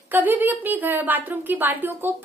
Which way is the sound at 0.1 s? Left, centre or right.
Right.